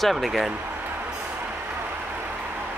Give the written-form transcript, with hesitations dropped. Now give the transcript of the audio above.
7 again.